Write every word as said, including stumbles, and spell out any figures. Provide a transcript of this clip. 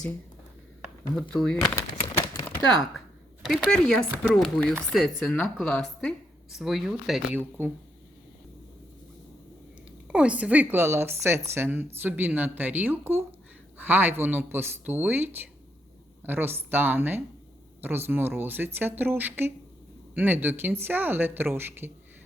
Готують. Так, тепер я спробую все це накласти в свою тарілку. Ось виклала все це собі на тарілку, хай воно постоїть, розтане, розморозиться трошки. Не до кінця, але трошки.